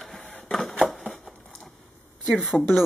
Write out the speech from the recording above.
Beautiful blue.